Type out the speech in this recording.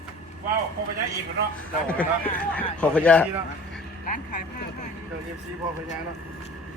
ว้าวพอพญาอีกแล้วเนาะ ขอพญา ร้านขายผ้า เจ้า FC พ่อพญาเนาะ